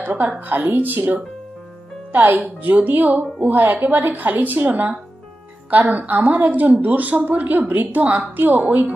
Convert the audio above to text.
প্রকার খালিই ছিল। তাই যদিও উহা একেবারে খালি ছিল না, কারণ আমার একজন দূর সম্পর্কীয় বৃদ্ধ আত্মীয় ওই।